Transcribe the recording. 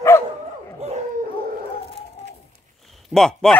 Bò, bò.